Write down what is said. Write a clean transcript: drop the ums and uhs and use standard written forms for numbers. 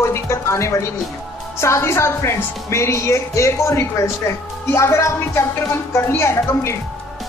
कोई दिक्कत आने वाली नहीं है। साथ ही साथ फ्रेंड्स, मेरी ये एक और रिक्वेस्ट है कि अगर आपने चैप्टर 1 कर लिया है ना कंप्लीट,